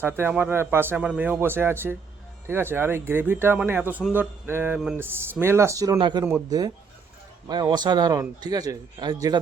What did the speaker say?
সাথে আমার পাশে আমার মেয়েও বসে আছে, ঠিক আছে। আর এই গ্রেভিটা মানে এত সুন্দর মানে স্মেল আসছিল নাকের মধ্যে, মানে অসাধারণ, ঠিক আছে। আর যেটা।